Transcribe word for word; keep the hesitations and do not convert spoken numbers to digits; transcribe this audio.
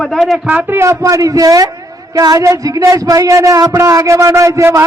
બધાને ખાતરી આપવાની છે કે આજે જિગ્નેશભાઈ અને આપણા આગેવાનોએ જે વાત.